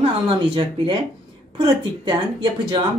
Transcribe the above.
Anlamayacak bile. Pratikten yapacağım.